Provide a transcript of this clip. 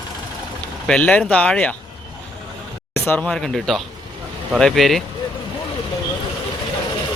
ഇപ്പം എല്ലാവരും താഴെയാ. സാർമാരൊക്കെ ഉണ്ട് കേട്ടോ കുറേ പേര്.